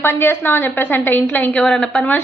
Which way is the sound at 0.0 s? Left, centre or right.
Left.